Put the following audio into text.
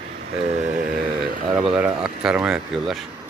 Arabalara aktarma yapıyorlar.